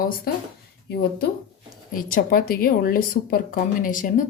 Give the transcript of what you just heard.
ಭಾವಿಸ್ತಾ ಇವತ್ತು ಈ ಚಪಾತಿಗೆ ಒಳ್ಳೆ ಸೂಪರ್ ಕಾಂಬಿನೇಷನ್ನು.